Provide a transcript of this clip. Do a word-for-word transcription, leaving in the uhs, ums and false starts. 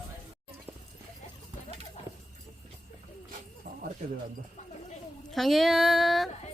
아, 아래까지 간다. 경혜야.